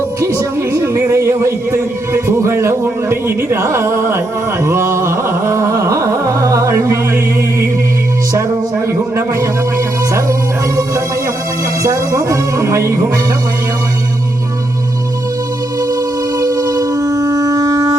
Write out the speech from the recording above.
பொக்கிஷம் நிறைய வைத்து புகழ உண்டு இனிதாய் வாழ்வீர். சர்வம் வைகுண்டமயம், சர்வம் வைகுண்டமயம், சர்வம் வைகுண்டமயம்.